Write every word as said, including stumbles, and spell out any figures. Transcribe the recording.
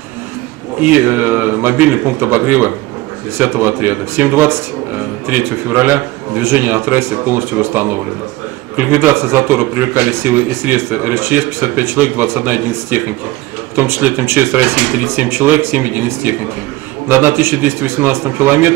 И э, мобильный пункт обогрева десятого отряда. В семь двадцать третьего февраля движение на трассе полностью восстановлено. К ликвидации затора привлекали силы и средства эр эс че эс пятьдесят пять человек, двадцать одна единица техники, в том числе от эм че эс России тридцать семь человек, семь единиц техники. На тысяча двести восемнадцатом километре.